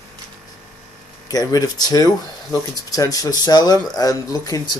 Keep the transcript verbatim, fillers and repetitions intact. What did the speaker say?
Getting rid of two, looking to potentially sell them, and looking to